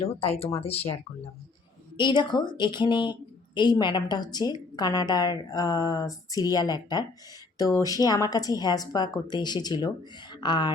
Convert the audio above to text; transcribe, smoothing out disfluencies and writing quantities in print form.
তাই তোমাদের শেয়ার করলাম। এই দেখো, এখানে এই ম্যাডামটা হচ্ছে কানাডার সিরিয়াল অ্যাক্টার। তো সে আমার কাছে হেয়ার স্পা করতে এসেছিল। আর।